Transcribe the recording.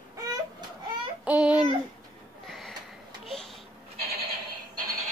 And.